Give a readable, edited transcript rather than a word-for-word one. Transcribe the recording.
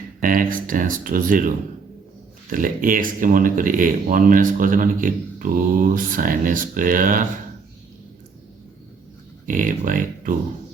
X tends to zero. তাহলে এ এক্সকে মনে করি a, one minus cos A মানে কি? Two sine square A by two.